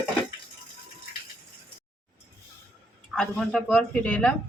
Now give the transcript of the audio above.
আধ ঘন্টা পর ফিরে এলাম।